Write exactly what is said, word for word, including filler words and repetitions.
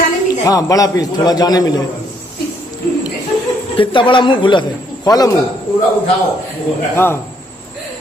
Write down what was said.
हाँ, बड़ा पीस थोड़ा जाने मिले। कितना बड़ा मुंह खुला थे, खोलो मुंह पूरा उठाओ। हाँ।